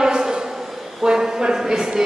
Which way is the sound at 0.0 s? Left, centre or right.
Centre.